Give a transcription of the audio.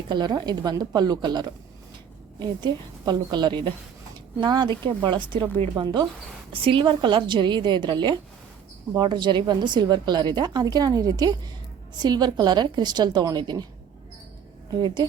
Colour, ಇದು ಬಂದು ಪಲ್ಲು colour. ಈ ರೀತಿ ಪಲ್ಲು ಕಲರ್ ಇದೆ. ನಾನು ಅದಕ್ಕೆ ಬಳಸ್ತಿರೋ ಬೀಡ್ ಬಂದು ಸಿಲ್ವರ್ ಕಲರ್ ಜರಿ ಇದೆ. ಇದರಲ್ಲಿ ಬಾರ್ಡ್ರ್ ಜರಿ ಬಂದು ಸಿಲ್ವರ್ ಕಲರ್ ಇದೆ. ಅದಕ್ಕೆ ನಾನು ಈ ರೀತಿ ಸಿಲ್ವರ್ ಕಲರಲ್ಲಿ ಕ್ರಿಸ್ಟಲ್ ತೊಗೊಂಡಿದ್ದೀನಿ ಈ ರೀತಿ.